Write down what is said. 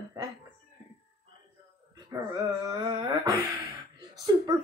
Heck? Super.